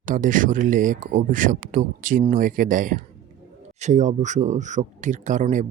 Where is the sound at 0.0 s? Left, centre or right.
Right.